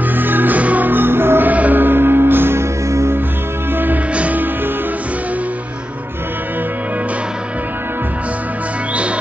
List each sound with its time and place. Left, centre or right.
0.1 s music: right
1.5 s music: right
2.9 s music: right
3.7 s music: right